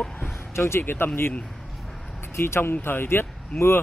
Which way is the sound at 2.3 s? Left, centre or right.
Left.